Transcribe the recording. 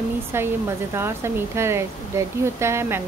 सा ये मज़ेदार सा मीठा रेडी होता है। मैंगो।